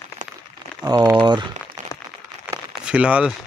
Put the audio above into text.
और फिलहाल।